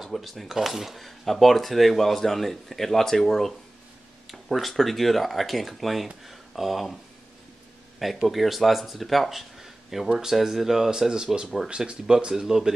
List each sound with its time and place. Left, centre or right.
0.0 s speech: centre
8.3 s speech: centre; by 12.0 s right
12.4 s speech: centre